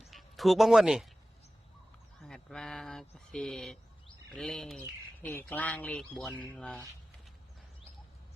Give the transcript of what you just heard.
ถูกบ้างวดนี่ คาดว่าก็สิเป็นเลขล่างเลขบนล่ะ